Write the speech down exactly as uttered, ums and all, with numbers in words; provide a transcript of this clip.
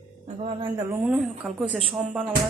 এখন রান্দা মনে হয় কালকে হয়েছে সোমবার, আল্লাহ।